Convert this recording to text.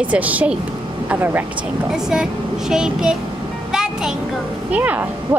It's a shape of a rectangle. It's a shape of rectangle. Yeah.